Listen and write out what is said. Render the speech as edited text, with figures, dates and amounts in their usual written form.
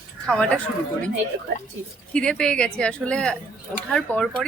খাওয়াটা শুরু করি। খিদে পেয়ে গেছে আসলে, ওঠার পর পরই।